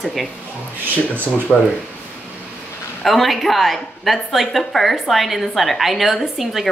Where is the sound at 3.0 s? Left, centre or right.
Centre.